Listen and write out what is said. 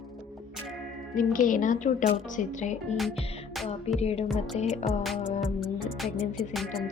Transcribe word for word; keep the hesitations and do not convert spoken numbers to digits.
ನಿಮಗೆ ಏನಾದರೂ ಡೌಟ್ಸ್ ಇದ್ದರೆ ಈ ಪೀರಿಯಡು ಮತ್ತು ಪ್ರೆಗ್ನೆನ್ಸಿ ಸಿಮ್ಟಮ್ಸ್.